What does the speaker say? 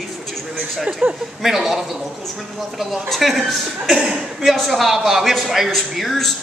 Which is really exciting. I mean, a lot of the locals really love it a lot. We also have some Irish beers.